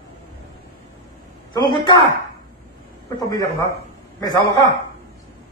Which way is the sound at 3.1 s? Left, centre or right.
Centre.